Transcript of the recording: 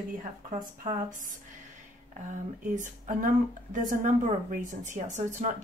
You have crossed paths. There's a number of reasons here. So it's not